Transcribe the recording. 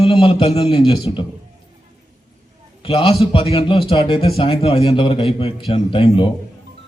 మన తల్లిదండ్రులు ఏం చేస్తుంటారు? క్లాసు 10 గంటలకు స్టార్ట్ అయితే సాయంత్రం 5 గంటల వరకు అయిపోయే టైంలో.